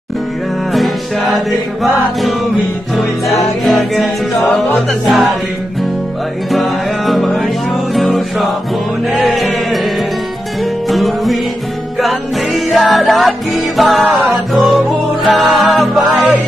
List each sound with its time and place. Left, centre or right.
1.3 s music: centre
3.6 s music: centre
6.5 s music: centre
9.1 s sheep: centre
10.9 s music: centre
15.2 s music: centre